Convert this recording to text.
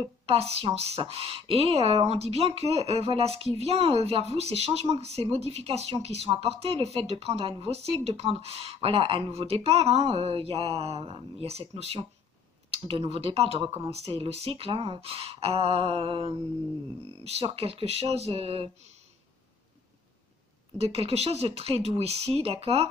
Patience. Et on dit bien que voilà ce qui vient vers vous, ces changements, ces modifications qui sont apportées, le fait de prendre un nouveau cycle, de prendre voilà un nouveau départ. Hein, il y a cette notion de nouveau départ, de recommencer le cycle, hein, sur quelque chose de très doux ici, d'accord?